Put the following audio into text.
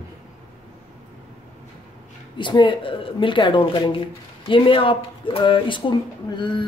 इसमें milk add on करेंगे। ये मैं आप इसको।